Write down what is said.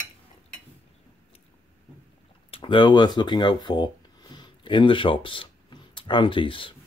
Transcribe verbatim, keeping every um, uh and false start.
They're worth looking out for in the shops. Antis.